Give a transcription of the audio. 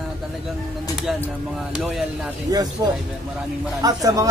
Talagang nandiyan na mga loyal natin Yes po. subscriber. Maraming maraming At sa mga